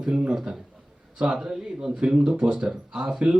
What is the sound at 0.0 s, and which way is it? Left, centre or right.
Speech, right.